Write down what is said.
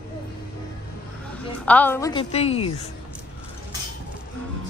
Oh, look at these.